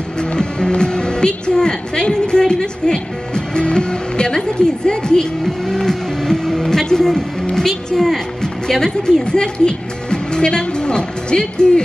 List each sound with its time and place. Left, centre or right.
0.2 s speech: left
5.4 s speech: centre; by 11.8 s left